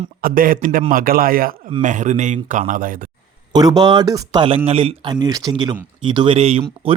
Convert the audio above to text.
അദ്ദേഹത്തിന്റെ മകളായ മെഹ്റിനെയും കാണാതായത്. ഒരുപാട് സ്ഥലങ്ങളിൽ അന്വേഷിച്ചെങ്കിലും ഇതുവരെയും ഒരു